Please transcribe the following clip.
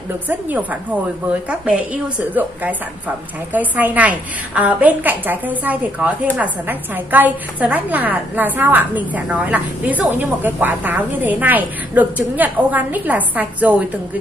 Được rất nhiều phản hồi với các bé yêu sử dụng cái sản phẩm trái cây xay này. Bên cạnh trái cây xay thì có thêm là snack trái cây. Snack là sao ạ? Mình sẽ nói là ví dụ như một cái quả táo như thế này được chứng nhận organic là sạch rồi, từng cái.